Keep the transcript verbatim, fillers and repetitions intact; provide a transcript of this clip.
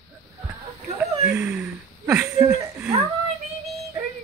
Come on. You can do it. Come on, baby. There you